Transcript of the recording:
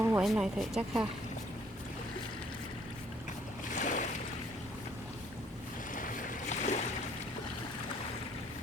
หวยหน่อยเถอะเจ้าค่ะ